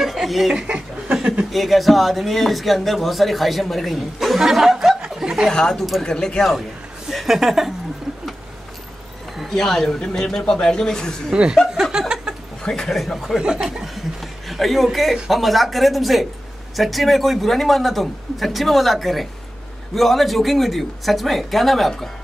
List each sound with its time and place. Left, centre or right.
0.0 s speech: centre
0.7 s chuckle: right
1.1 s a sound: centre
1.5 s speech: centre
5.5 s speech: centre
7.1 s speech: centre
9.4 s speech: centre
9.8 s speech: centre
11.7 s chuckle: centre
12.6 s speech: centre
14.5 s speech: centre